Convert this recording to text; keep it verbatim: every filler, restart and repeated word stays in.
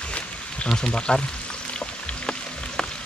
Kita langsung bakar.